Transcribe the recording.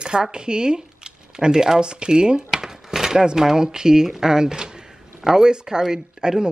Car key and the house key. That's my own key, and I always carry, I don't know.